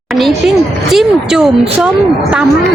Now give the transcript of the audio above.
อันนี้ปิ้งจิ้มจุ่มส้มตำ